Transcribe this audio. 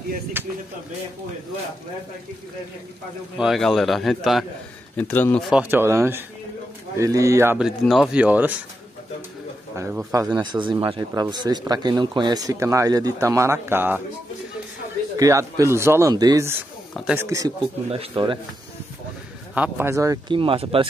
E é ciclista também, é corredor, é atleta, quem quiser vir aqui fazer o Olha, galera, a gente tá entrando no Forte Orange. Ele abre de 9 horas. Aí eu vou fazendo essas imagens aí pra vocês. Pra quem não conhece, fica na ilha de Itamaracá. Criado pelos holandeses. Até esqueci um pouco da história. Rapaz, olha que massa. Parece